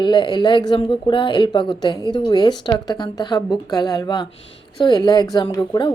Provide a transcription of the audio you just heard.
ಎಲ್ಲ ಎಕ್ಸಾಮ್ಗೂ ಕೂಡ ಎಲ್ಪ್ ಆಗುತ್ತೆ. ಇದು ವೇಸ್ಟ್ ಆಗ್ತಕ್ಕಂತಹ ಬುಕ್ ಅಲ್ಲ ಅಲ್ವಾ? ಸೊ ಎಲ್ಲ ಎಕ್ಸಾಮ್ಗೂ ಕೂಡ.